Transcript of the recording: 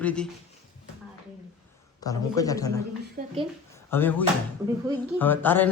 પ્રીતિ, તારે હું કઈ ઠેલા? કેમ? હવે હુઈ જા. હવે હુઈ ગઈ. હવે તારે.